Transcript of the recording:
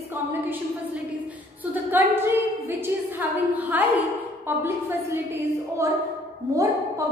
Communication facilities. So the country which is having high public facilities or more